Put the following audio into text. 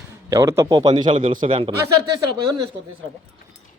ఎవరు తప్పో 10 నిమిషాలు తెలుస్తుంది అంటున్నా. సార్, తీసుకురాపా, ఎవరిని తీసుకో, తీసుకురాపా.